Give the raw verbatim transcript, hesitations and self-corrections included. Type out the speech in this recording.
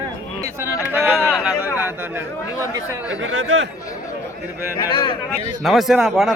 నమస్తే నా బాణ.